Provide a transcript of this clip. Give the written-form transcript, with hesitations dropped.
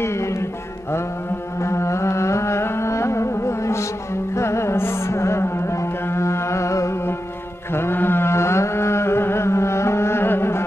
Aşka sadaka.